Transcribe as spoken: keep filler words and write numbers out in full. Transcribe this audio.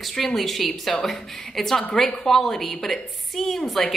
Extremely cheap, so it's not great quality, but it seems like